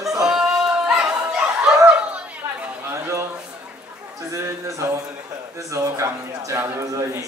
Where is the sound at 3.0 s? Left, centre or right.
Right.